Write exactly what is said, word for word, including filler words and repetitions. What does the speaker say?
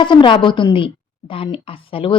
అవకాశం రాబోతుంది. దాన్ని అస్సలు.